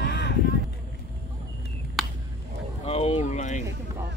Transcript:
Oh, lane.